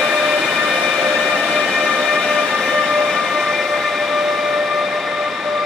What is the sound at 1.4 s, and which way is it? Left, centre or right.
Train, centre.